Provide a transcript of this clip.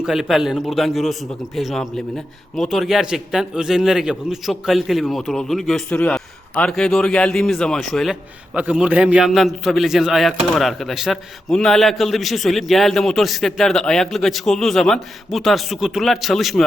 Kaliperlerini buradan görüyorsunuz, bakın Peugeot amblemini. Motor gerçekten özenilerek yapılmış, çok kaliteli bir motor olduğunu gösteriyor. Arkaya doğru geldiğimiz zaman şöyle bakın, burada hem yandan tutabileceğiniz ayaklığı var arkadaşlar. Bununla alakalı da bir şey söyleyeyim. Genelde motosikletlerde ayaklık açık olduğu zaman bu tarz skuterlar çalışmıyor.